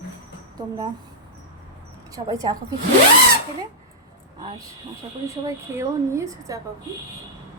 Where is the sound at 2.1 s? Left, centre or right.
Centre.